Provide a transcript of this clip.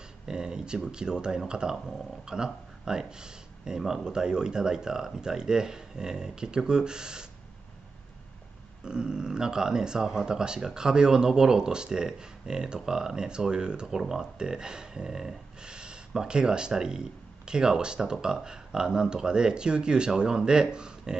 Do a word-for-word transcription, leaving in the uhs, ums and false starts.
えー、一部機動隊の方もかな、はい、えー、まあ、ご対応いただいたみたいで、えー、結局、うん、なんかね、サーファーたかしが壁を登ろうとして、えー、とかね、そういうところもあって、えー、まあ、怪我したり、怪我をしたとか、あ、なんとかで救急車を呼んで、え